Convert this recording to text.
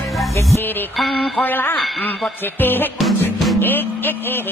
一起的空开啦，不起。